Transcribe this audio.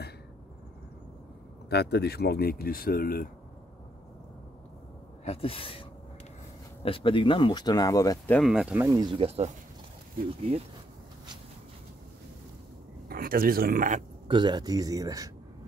Tehát ez is mag nélküli szőlő. Hát ezt pedig nem mostanában vettem, mert ha megnézzük ezt a tőkét, hát ez bizony már közel 10 éves.